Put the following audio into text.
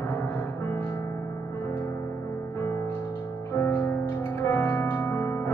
(no speech)